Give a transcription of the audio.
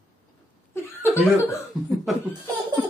Kina.